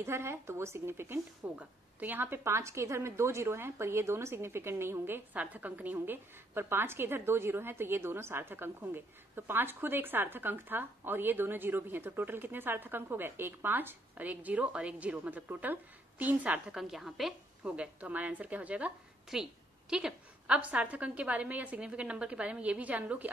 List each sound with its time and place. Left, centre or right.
0.0 s a woman's voice: right
1.4 s a woman's voice: right
2.0 s a woman's voice: right
5.3 s a woman's voice: right
5.9 s a woman's voice: right
16.7 s a woman's voice: centre
17.6 s a woman's voice: right
19.3 s a woman's voice: centre; by 23.3 s right